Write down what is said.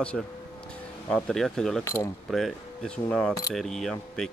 La batería que yo le compré es una batería pequeña.